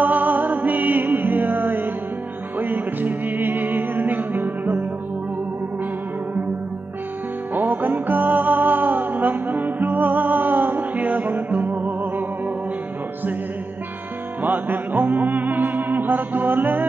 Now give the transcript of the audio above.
Hnim hiai oi ka thlir ning lo o kan ka lam tluang hria bang to ro se ma ten om har tua le.